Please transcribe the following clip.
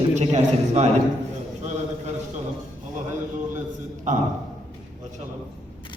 Çekerseniz valim. Evet, şöyle bir karıştıralım. Allah hayırlı uğurlu etsin. Amin. Açalım.